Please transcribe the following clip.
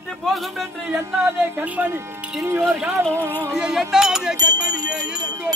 போகும் என்று எண்ணாதே கண்மணி இனியோர் காலம். எண்ணாதே கண்மணியே.